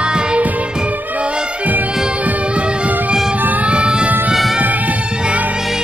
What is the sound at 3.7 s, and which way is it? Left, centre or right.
Music, right.